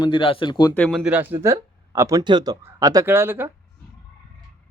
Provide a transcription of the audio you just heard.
मंदिर असेल, कोणतंही मंदिर असलं तर आपण ठेवतो. आता कळालं का?